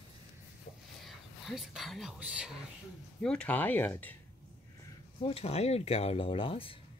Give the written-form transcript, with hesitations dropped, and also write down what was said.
Where's Carlos? You're tired. You're tired, girl, Lolas.